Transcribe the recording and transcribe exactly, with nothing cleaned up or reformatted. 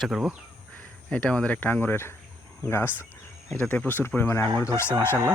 করব। এটা আমাদের একটা আঙুরের গাছ, এটাতে প্রচুর পরিমাণে আঙুর ধরছে মাশাআল্লাহ।